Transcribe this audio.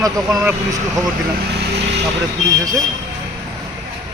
তখন আমরা পুলিশকে খবর দিলাম, তারপরে পুলিশ এসে।